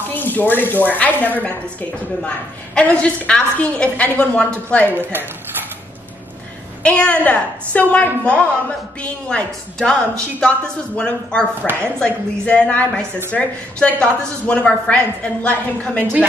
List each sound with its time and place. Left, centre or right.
0.1 s a woman's voice: left
4.9 s a woman's voice: right
6.8 s a woman's voice: centre